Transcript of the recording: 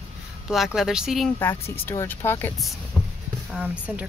Black leather seating, back seat storage pockets, center